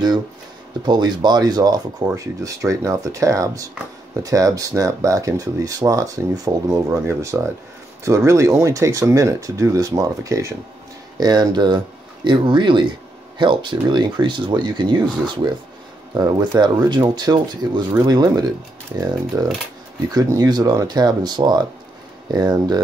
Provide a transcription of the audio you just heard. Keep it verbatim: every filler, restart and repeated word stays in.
Do to pull these bodies off, of course, you just straighten out the tabs. The tabs snap back into the slots and you fold them over on the other side. So it really only takes a minute to do this modification. And uh, it really helps. It really increases what you can use this with. Uh, with that original tilt, it was really limited, and uh, you couldn't use it on a tab and slot. And uh,